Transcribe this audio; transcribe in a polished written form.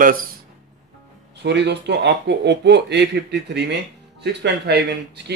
Plus, sorry दोस्तों, आपको Oppo A53 में 6.5 इंच की।